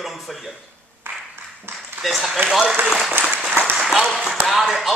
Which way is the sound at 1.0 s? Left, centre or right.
Right.